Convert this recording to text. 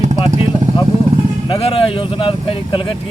ಪಾಟೀಲ್ ಹಾಗೂ ನಗರ ಯೋಜನಾಧಿಕಾರಿ ಕಲಘಟಗಿ.